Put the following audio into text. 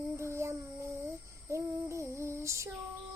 അമ്മേ, എന്റെ ഈശോ.